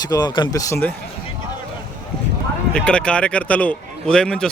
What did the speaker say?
కనిపిస్తుంది. ఇక్కడ కార్యకర్తలు ఉదయం నుంచి.